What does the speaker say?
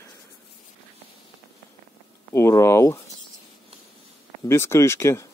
Урал. Без крышки.